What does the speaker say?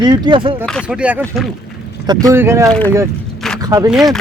Duty আছে। তোর তো ছুটি এখন শুরু। তা তুই এখানে কিছু খাবি না?